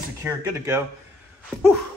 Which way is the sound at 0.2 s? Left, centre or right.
Centre.